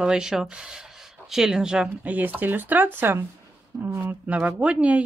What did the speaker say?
Еще челленджа есть иллюстрация. Новогодняя.